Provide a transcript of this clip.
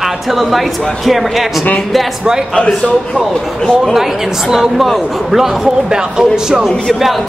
I tell the lights, camera action. That's right, I'm so cold. Whole night in slow-mo. Blunt hole about ocho. We about